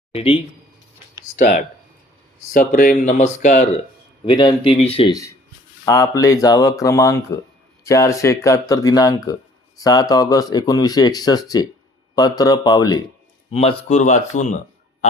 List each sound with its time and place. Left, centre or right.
0.1 s speech: left
4.3 s speech: centre